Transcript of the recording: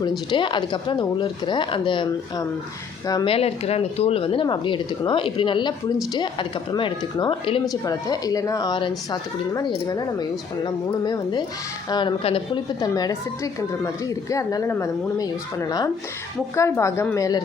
புழிஞ்சிட்டு அதுக்கப்புறம் அந்த உள்ளே இருக்கிற அந்த மேலே இருக்கிற அந்த தோல் வந்து நம்ம அப்படியே எடுத்துக்கணும். இப்படி நல்லா புழிஞ்சிட்டு அதுக்கப்புறமா எடுத்துக்கணும். எலுமிச்சை பழத்தை இல்லைன்னா ஆரஞ்சு, சாத்துக்குடி இந்த மாதிரி எது வேணால் நம்ம யூஸ் பண்ணலாம். மூணுமே வந்து நமக்கு அந்த புளிப்புத்தன்மையோட சிட்ரிக்குன்ற மாதிரி இருக்குது. அதனால நம்ம அந்த மூணுமே யூஸ் பண்ணலாம். முக்கால் பாகம் மேலே.